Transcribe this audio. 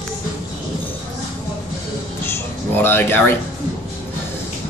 Righto, Gary.